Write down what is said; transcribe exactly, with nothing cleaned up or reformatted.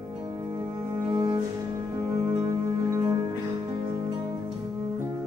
(no speech)